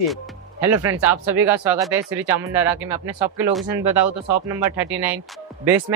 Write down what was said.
Hello friends, आप सभी का स्वागत है श्री चामुंडा राखी में। अपने शॉप के लोकेशन बताऊँ तो shop number 39 basement.